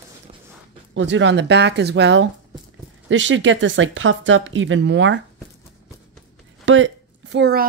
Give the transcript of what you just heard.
We'll do it on the back as well. This should get this like puffed up even more. But for